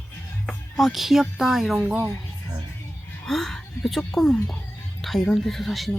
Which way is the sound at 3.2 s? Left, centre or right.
Centre.